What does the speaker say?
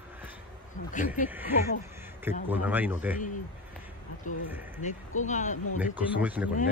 結構長いので。あと根っこがもう根っこすごいですね、これね。